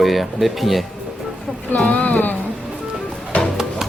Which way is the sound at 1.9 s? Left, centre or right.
Left.